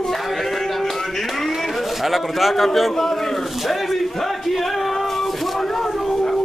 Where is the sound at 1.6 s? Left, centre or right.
Centre.